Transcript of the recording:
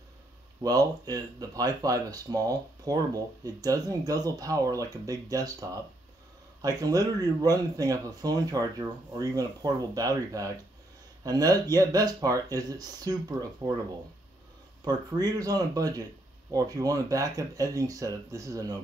Well, the Pi5 is small, portable, it doesn't guzzle power like a big desktop. I can literally run the thing off a phone charger or even a portable battery pack. And that yet best part is it's super affordable. For creators on a budget, or if you want a backup editing setup, this is a no.